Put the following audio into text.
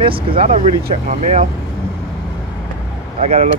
Because I don't really check my mail. I got to look.